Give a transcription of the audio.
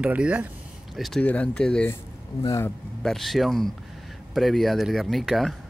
En realidad estoy delante de una versión previa del Guernica.